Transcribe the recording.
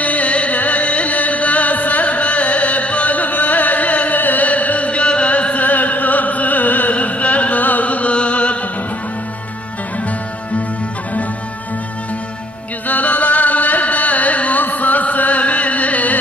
Eğilir de servi boynum eğilir, rüzgar eser top zülüfler dağılır. Güzel olan nerede olsa sevilir.